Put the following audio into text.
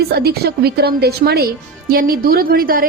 अधीक्षक विक्रम देशमाने यांनी दूरध्वनीद्वारे.